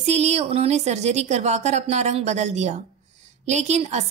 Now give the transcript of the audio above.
इसीलिए उन्होंने सर्जरी करवाकर अपना रंग बदल दिया। लेकिन।